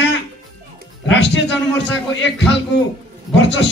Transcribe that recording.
राष्ट्रिय जनमोर्चाको एक खालको वर्चस्व।